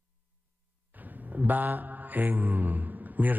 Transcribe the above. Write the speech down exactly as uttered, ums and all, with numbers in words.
Va en mi